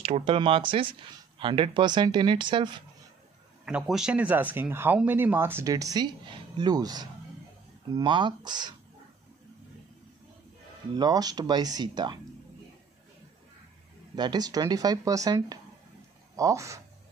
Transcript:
Total marks is 100% in itself. Now question is asking how many marks did she lose? Marks lost by Sita, that is 25% of